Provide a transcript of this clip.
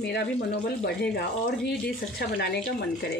मेरा भी मनोबल बढ़ेगा और भी डिश अच्छा बनाने का मन करेगा।